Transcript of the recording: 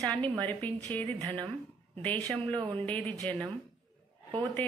దేశాన్ని మరిపించేది ధనం, దేశంలో ఉండేది జనం, పోతే.